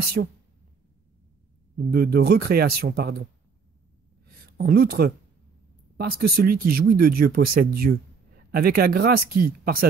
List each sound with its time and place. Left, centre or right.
0.0 s speech: right
1.8 s speech: right
4.3 s a sound: right
5.9 s speech: right